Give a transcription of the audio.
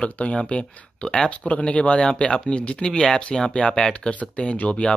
रखता हूँ यहाँ पे। तो ऐप्स को रखने के बाद यहाँ पे अपनी जितनी भी ऐप्स यहाँ पे आप ऐड कर सकते हैं, जो भी आप।